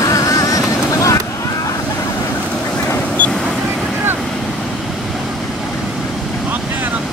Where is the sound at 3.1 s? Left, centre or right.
Centre.